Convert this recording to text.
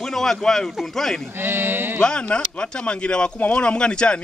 Bwino wake wayo tuntwaini. Vana vatamangira vakumwa, vaona munga ni chani.